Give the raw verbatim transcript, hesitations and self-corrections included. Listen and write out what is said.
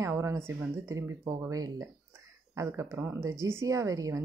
அவுரங்கசீப் வந்து திரும்பி போகவே இல்லை. அதுக்கப்புறம் இந்த ஜிசியா வரியை வந்து.